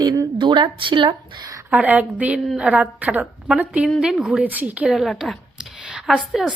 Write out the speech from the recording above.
দু রাত ছিলাম আর একদিন রাত মানে 3 দিন ঘুরেছি কেরালাটা। আস্তে আস্তে।